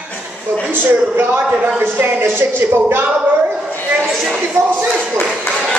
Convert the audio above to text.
But we serve a God that understands the $64 word and the 64 cents word.